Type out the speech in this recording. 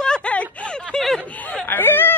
leg. Ew.